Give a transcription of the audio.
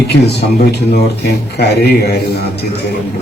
എനിക്കിത് സംഭവിച്ചെന്ന് ഓർത്ത് ഞാൻ കരയുകയായിരുന്നു ആദ്യത്തെ 2.